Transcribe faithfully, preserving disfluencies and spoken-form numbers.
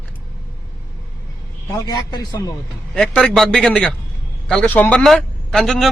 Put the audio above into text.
কালকে এক তারিখ সম্ভবত। এক তারিখ বাগবে এখান থেকে। কালকে সোমবার না? কাঞ্চনজঙ্ঘা।